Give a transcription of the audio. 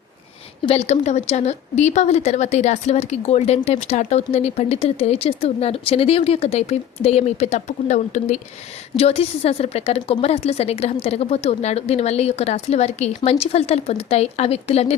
Welcome to our channel. Deepavali తర్వాత ఈ రాశుల వారికి golden time start అవుతుందని పండితులు తెలియజేస్తూ ఉన్నారు. శనిదేవుడి యొక్క దయ మీపై తప్పకుండా ఉంటుంది. జ్యోతిష శాస్త్ర ప్రకారం కుంభరాశిలో శనిగ్రహం తిరగబోతూ ఉన్నాడు. దీనివల్ల ఈ యొక్క రాశుల వారికి మంచి ఫలితాలు పొందుతాయి. ఆ వ్యక్తులన్నీ.